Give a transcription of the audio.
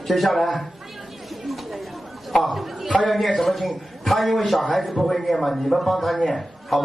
接下来，啊，他要念什么经？他因为小孩子不会念嘛，你们帮他念，好吗？